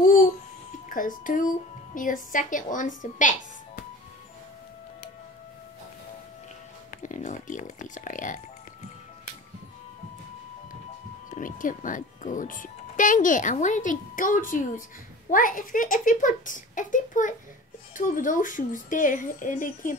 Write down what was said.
Because second one's the best. I have no idea what these are yet. Let me get my gold shoes. Dang it! I wanted to gold shoes. What if they put two of those shoes there and they can't